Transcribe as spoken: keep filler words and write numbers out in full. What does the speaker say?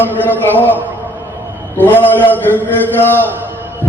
करत राहा. तुम्हाला या जनतेच्या.